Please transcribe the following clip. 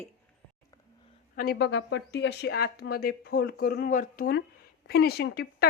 आणि बघा, पट्टी अशी आतमध्ये फोल्ड करून वरतून फिनिशिंग टिप.